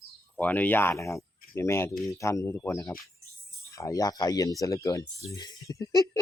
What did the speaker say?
ขออนุญาตนะครับแม่ๆทุกท่านทุกคนนะครับ ขายยากขายเย็นซะเหลือเกิน